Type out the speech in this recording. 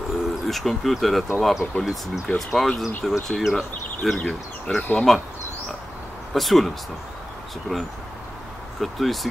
Iš kompiuterio tą lapą policininkai atspausdint, tai va čia yra irgi reklama. Pasiūlyms tau, supranti, kad tu.